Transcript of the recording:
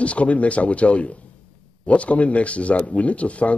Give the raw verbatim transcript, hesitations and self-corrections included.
Is coming next, I will tell you. What's coming next is that we need to thank.